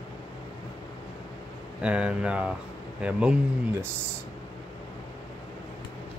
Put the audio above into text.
And Amoonguss.